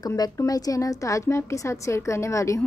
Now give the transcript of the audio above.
Welcome back to my channel. तो आज मैं आपके साथ शेयर करने वाली हूँ।